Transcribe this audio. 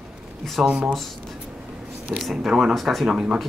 It's almost the same. Pero bueno, es casi lo mismo. Aquí.